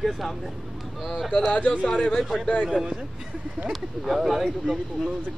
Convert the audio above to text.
के सामने। कल आ जाओ सारे भाई, फड्डा है कल।